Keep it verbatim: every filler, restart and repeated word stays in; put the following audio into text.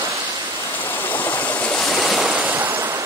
(no speech)